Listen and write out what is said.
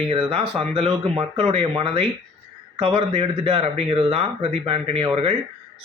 அப்படிங்கிறது தான். ஸோ அந்தளவுக்கு மக்களுடைய மனதை கவர்ந்து எடுத்துட்டார் அப்படிங்கிறது தான் பிரதீப் ஆண்டனி அவர்கள்.